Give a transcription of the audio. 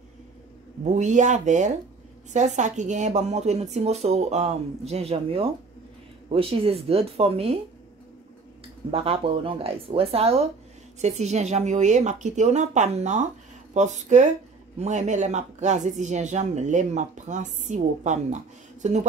Bouyi avè l. Sèl sa ki genyen, ban m montre nou ti moso jenjanm yo. Which is good for me. M pa ka pran yo non, guys. Ou wè sa yo? Se ti jenjanm yo ye. M ap kite yo nan pa m nan. Paske m renmen lè m ap kraze ti jenjanm, lè m ap pran siwo pa m nan. So nou.